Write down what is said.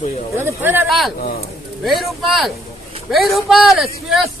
1000 రూపాయలు, 1000 రూపాయలు, 1000 రూపాయలు ఎస్పీఎస్.